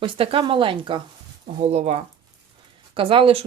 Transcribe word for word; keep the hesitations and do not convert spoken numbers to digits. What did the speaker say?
Ось така маленька голова. Казали, що